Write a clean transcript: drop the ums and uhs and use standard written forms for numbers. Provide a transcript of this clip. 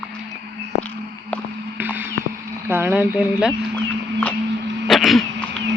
ಕಾರಣ ಅಂತೇನಿಲ್ಲ.